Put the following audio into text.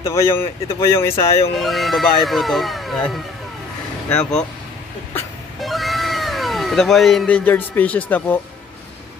Ito po yung isa, yung babae po to. Ayan. Ayan po. Ito po ay endangered species na po.